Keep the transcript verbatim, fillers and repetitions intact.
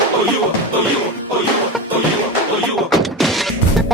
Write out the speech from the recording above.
Oh, you, oh, you, oh, you, oh, you, oh, you.